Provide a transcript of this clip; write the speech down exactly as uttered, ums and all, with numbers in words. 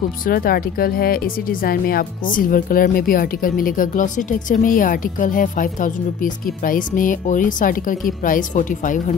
खूबसूरत आर्टिकल है। इसी डिज़ाइन में आपको सिल्वर कलर में भी आर्टिकल मिलेगा। ग्लॉसी टेक्सचर में ये आर्टिकल है five thousand rupees की प्राइस में और इस आर्टिकल की price forty five hundred.